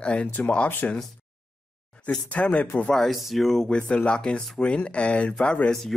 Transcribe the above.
and two more options. This template provides you with a login screen and various